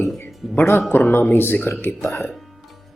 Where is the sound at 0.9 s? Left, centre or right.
Left.